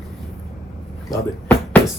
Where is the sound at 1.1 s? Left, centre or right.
Centre.